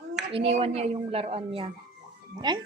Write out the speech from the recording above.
Iniwan niya yung laruan niya. Ay,